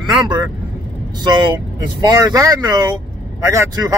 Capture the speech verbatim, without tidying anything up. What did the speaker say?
number. So as far as I know, I got two